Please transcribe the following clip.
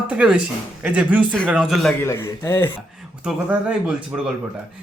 থেকে বেশি এই যে ভিউজ চুরি করে নজর লাগিয়ে লাগিয়ে। তোর কথাটাই বলছি, পুরো গল্পটা।